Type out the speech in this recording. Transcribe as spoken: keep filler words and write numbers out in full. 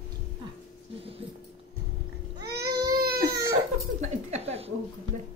Näin tietää kuuluu.